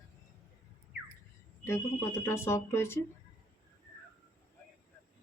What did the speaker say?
দেখুন কতটা সফট হয়েছে।